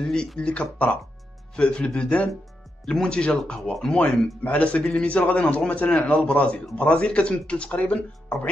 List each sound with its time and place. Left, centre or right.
0.0 s speech: centre
4.0 s speech: left